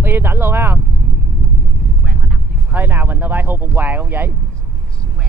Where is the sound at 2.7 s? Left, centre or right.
Right.